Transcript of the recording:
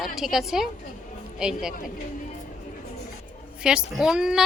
ঠিক আছে, এই দেখেন ফিয়ার্স ওড়না।